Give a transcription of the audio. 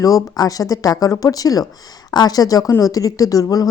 লোভ আরশাদের টাকার উপর ছিল? আরশাদ যখন অতিরিক্ত দুর্বল।